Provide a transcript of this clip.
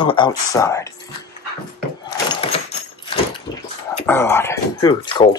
Go outside. Oh, ooh, it's cold.